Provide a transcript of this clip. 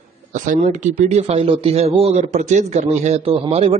Assignment की PDF file होती है वो अगर परचेज करनी है तो हमारे।